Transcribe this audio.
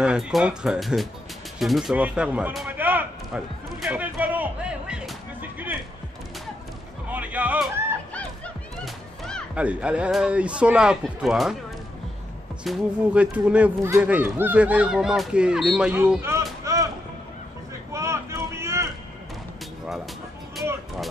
Un contre, chez nous, ça va faire mal. Allez. Vous gardez le ballon. Faites circuler. Comment les gars, oh. Allez, allez, allez, ils sont là pour toi. Hein. Si vous vous retournez, vous verrez. Vous verrez vraiment que les maillots. Tu fais quoi? T'es au milieu. Voilà. Voilà.